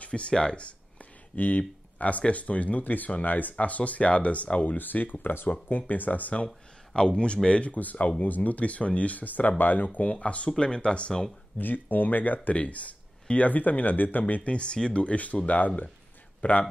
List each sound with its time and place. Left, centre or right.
0.0 s speech: left
4.7 s speech: left
6.9 s speech: left
10.1 s speech: left
11.5 s speech: left
14.2 s speech: left